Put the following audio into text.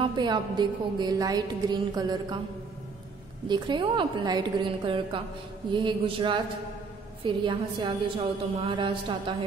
यहाँ पे आप देखोगे light green colour का, देख रहे हो आप light green colour का, ये है गुजरात। फिर यहाँ से आगे जाओ तो महाराष्ट्र आता है।